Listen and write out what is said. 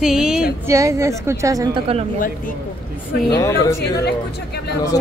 Sí, ya escucho acento colombiano. Igual tico. Sí. No, pero es que no le escucho que habla.